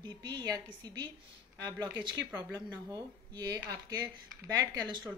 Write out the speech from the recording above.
BP या किसी भी ब्लॉकेज की प्रॉब्लम ना हो। ये आपके बैड कोलेस्ट्रॉल।